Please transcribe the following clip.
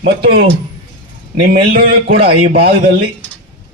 ಮತ್ತು ನಿಮ್ಮೆಲ್ಲರೂ ಕೂಡ ಈ ಭಾಗದಲ್ಲಿ.